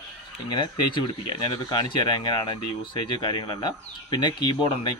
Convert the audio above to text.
ഇങ്ങനെ തേച്ച് പിടിപ്പിക്കുക. ഞാനിത് കാണിച്ചു തരാം എങ്ങനെയാണ് അതിന്റെ യൂസേജ് കാര്യങ്ങളെല്ലാം. പിന്നെ കീബോർഡ് ഉണ്ടെങ്കിൽ.